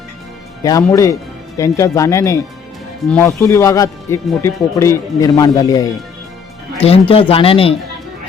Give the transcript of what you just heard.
त्यामुळे त्यांच्या जाण्याने महसूल विभागात एक मोठी पोकळी निर्माण झाली आहे. त्यांच्या जाण्याने.